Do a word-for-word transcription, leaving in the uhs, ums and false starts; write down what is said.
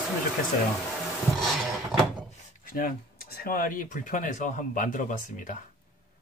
좋겠어요. 그냥 생활이 불편해서 한번 만들어 봤습니다.